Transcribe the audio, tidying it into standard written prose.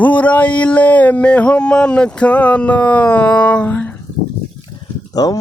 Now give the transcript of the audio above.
ঘুরাইলে মেহমান খানা।